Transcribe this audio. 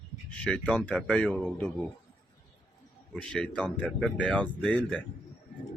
Şeytan Tepe yoruldu bu. Bu Şeytan Tepe beyaz değil de.